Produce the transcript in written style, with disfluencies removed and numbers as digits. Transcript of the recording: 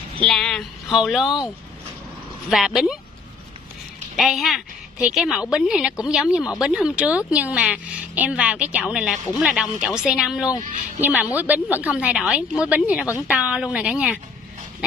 Là hồ lô và bính. Đây ha, thì cái mẫu bính này nó cũng giống như mẫu bính hôm trước, nhưng mà em vào cái chậu này là cũng là đồng chậu C5 luôn, nhưng mà muối bính vẫn không thay đổi, muối bính thì nó vẫn to luôn nè cả nhà.